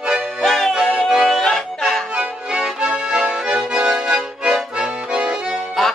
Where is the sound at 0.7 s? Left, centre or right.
Centre.